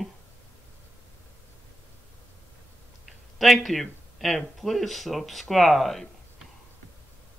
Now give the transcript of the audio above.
Thank you, and please subscribe.